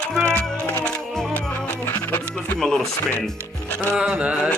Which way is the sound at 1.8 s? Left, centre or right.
Left.